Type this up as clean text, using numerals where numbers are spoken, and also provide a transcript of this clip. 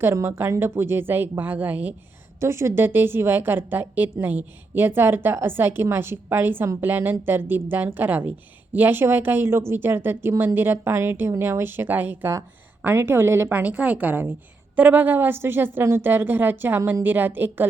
कर्मकांड पूजेचा एक भाग आहे. तो शुद्धतेशिवाय करता येत नाही. याचा अर्थ असा की मासिक पाळी संपल्यानंतर दीपदान करावे. याशिवाय काही लोक विचारतात की मंदिरात पाणी ठेवणे आवश्यक आहे का आणि ठेवलेले पाणी काय करावे? तर बघा, वास्तुशास्त्रानुसार घराच्या मंदिरात एक.